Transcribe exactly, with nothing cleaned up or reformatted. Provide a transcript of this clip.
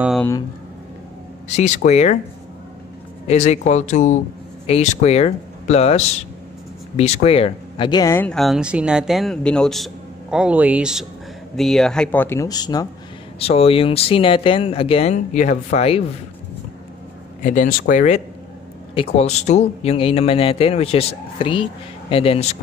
Um, C square is equal to A square plus B square. Again, ang C natin denotes always the uh, hypotenuse, no? So, yung C natin, again, you have five, and then square it equals to yung A naman natin, which is three, and then square.